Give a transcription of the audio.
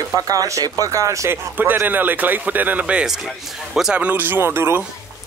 Picante, picante. Put that in there, Clay. Put that in the basket. What type of noodles you want, Doodle?